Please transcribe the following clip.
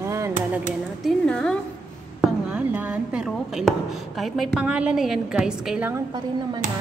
Yan, lalagyan natin ng pangalan. Pero kailangan, kahit may pangalan na yan guys, kailangan pa rin naman.